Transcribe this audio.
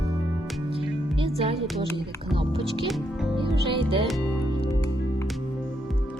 І ззаді теж йде кнопочки, і вже йде.